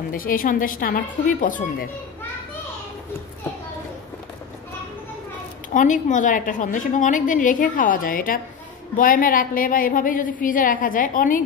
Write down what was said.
এই সন্দেশটা আমার খুবই পছন্দের, অনেক মজার একটা সন্দেশ এবং অনেক দিন রেখে খাওয়া যায়। এটা বয়ামে রাখলে বা এভাবেই যদি ফ্রিজে রাখা যায় অনেক।